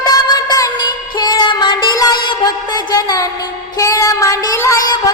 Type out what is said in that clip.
वटांनी खेळ मांडिलाय भक्त जनांनी, खेळ मांडिलाय.